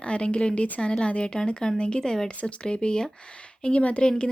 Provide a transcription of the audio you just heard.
ആരെങ്കിലും എന്റെ ഈ ചാനൽ ആദ്യമായിട്ടാണ് കാണുന്നതെങ്കിൽ ദയവായിട്ട് സബ്സ്ക്രൈബ് ചെയ്യുക. എങ്കിൽ മാത്രമേ എനിക്ക്